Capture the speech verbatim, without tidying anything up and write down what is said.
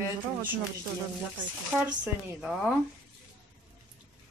غادي نردو على ديالنا السكر سنيده.